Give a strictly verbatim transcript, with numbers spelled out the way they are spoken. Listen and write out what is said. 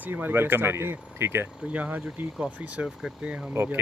Welcome area, ठीक है। तो यहाँ जो tea coffee सर्व करते हैं हम।